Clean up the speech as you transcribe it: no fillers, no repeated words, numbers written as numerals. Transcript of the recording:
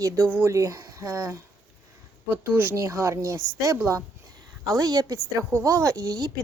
І доволі потужні, гарні стебла, але я підстрахувала і її.